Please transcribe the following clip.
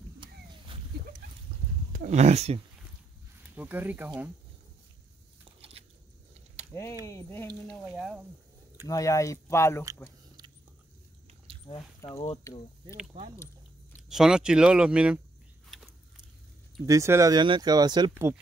Así. Oh, qué rica son. Ey, déjenme una guayaba. No, allá hay palos, pues. Allá está otro. Pero palos. Son los chilolos, miren. Dice la Diana que va a ser.